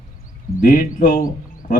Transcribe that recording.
దీంట్లో.